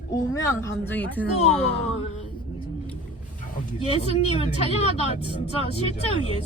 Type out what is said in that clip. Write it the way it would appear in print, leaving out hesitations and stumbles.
오묘한 감정이 드는 거야. 예수님을 찬양하다 진짜 실제로.